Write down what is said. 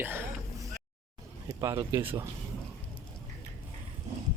May parrot guys oh.